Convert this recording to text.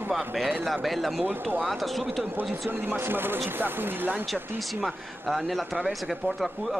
Bella, bella, molto alta, subito in posizione di massima velocità, quindi lanciatissima nella traversa che porta la